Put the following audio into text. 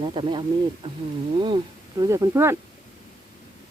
นะแต่ไม่เอามีดดูสิเพื่อนๆ